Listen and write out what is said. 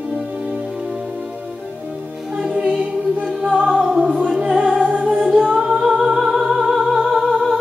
I dreamed that love would never die.